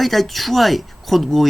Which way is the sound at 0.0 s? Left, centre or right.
Centre.